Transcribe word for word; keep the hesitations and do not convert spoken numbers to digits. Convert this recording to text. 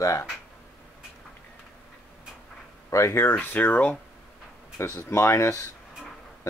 That. Right here is zero. This is minus.